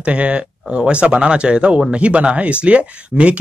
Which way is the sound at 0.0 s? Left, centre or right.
Right.